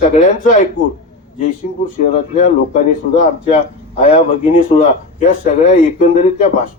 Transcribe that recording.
सगळ्यांचं ऐकून जयसिंगपूर शहरातल्या लोकांनी सुद्धा, आमच्या आया भगिनी सुद्धा या सगळ्या एकंदरीत त्या भाषण.